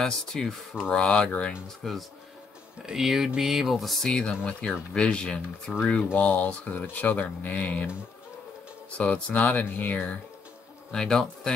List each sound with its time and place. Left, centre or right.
0.0 s speech: centre
1.8 s speech: centre
4.1 s speech: centre
8.9 s speech: centre
10.9 s speech: centre